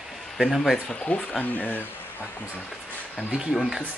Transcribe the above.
Ben haben wir jetzt verkauft an Vicky und Christian.